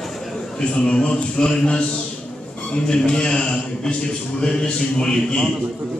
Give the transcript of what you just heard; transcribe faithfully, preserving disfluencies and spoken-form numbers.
Και στο νομό της Φλώρινας είναι μια επίσκεψη που δεν είναι συμβολική.